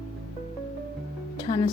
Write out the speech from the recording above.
छान.